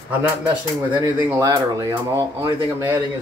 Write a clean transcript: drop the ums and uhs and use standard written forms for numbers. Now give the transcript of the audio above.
I'm not messing with anything laterally. Only thing I'm adding is